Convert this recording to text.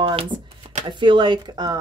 Wands. I feel like